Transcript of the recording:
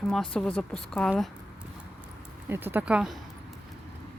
Масово запускали. І то така.